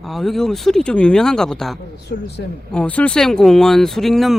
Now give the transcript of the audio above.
아, 여기 오면 술이 좀 유명한가 보다. 술샘. 술샘공원, 술 익는.